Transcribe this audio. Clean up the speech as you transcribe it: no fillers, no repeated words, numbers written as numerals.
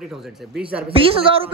से 20,000। 20,000।